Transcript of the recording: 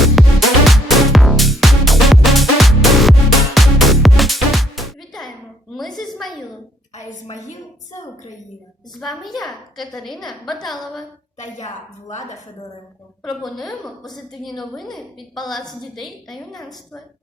Вітаємо! Ми з Ізмаїлу. А Ізмаїл – це Україна. З вами я, Катерина Баталова. Та я, Влада Федоренко. Пропонуємо позитивні новини від Палацу дітей та юнацтва.